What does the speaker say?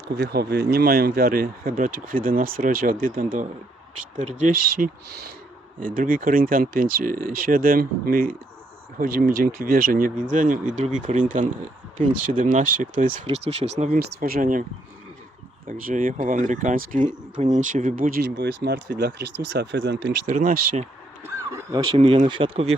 Jehowy nie mają wiary. Hebrajczyków 11 rozdział od 1 do 40. 2 Koryntian 5, 7. My chodzimy dzięki wierze, nie widzeniu. I 2 Koryntian 5, 17. Kto jest w Chrystusie, jest nowym stworzeniem. Także Jehowa amerykański powinien się wybudzić, bo jest martwy dla Chrystusa. Efezjan 5, 14. 8 milionów świadków.